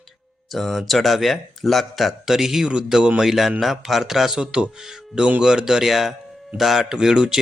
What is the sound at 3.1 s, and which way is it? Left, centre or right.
Speech, centre.